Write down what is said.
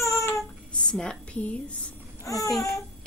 Snap peas, I think.